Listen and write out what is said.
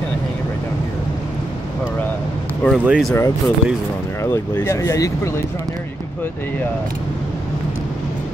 Kind of hang it right down here. Or a laser. I would put a laser on there. I like lasers. Yeah, you can put a laser on there. You can put a.